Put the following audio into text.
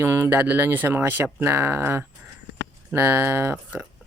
Yung dadala nyo sa mga shop na.